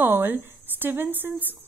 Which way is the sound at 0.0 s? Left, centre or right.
Right.